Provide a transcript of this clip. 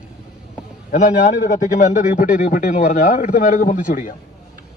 എന്നാൽ ഞാനിത് കത്തിക്കുമ്പോൾ എന്റെ തീപ്പെട്ടി തീപ്പെട്ടി എന്ന് പറഞ്ഞാൽ എടുത്ത് മേലേക്ക് പൊന്തിച്ചു പിടിക്കാം.